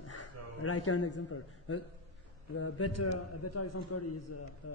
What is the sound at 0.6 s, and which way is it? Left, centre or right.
A man's voice, left.